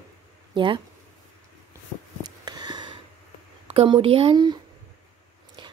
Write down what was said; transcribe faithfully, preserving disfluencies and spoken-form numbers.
Ya. Kemudian.